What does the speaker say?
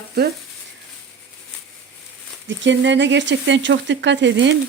Dikenlerine gerçekten çok dikkat edin.